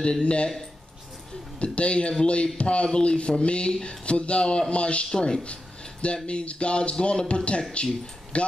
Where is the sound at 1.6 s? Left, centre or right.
Left.